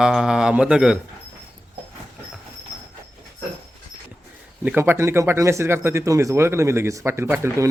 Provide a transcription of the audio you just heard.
Ahmednagar. Nikam Patil, Nikam Patil message करता ते तुम्हीच, ओळखलं मी लगेच. पाटील पाटील तुम्ही.